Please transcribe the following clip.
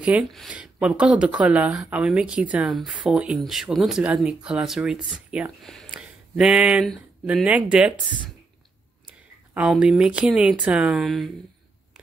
Okay, but because of the collar, I will make it 4 inch. We're going to be adding a collar to it. Yeah. Then the neck depth, I'll be making it.